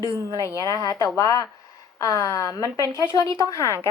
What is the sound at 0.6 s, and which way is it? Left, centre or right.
A woman's voice, left.